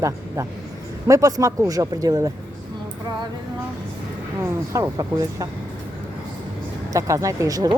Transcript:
Да. Ми по смаку вже определили. Ну, правильно. Хороша куриця. Така, знаєте, і жирок.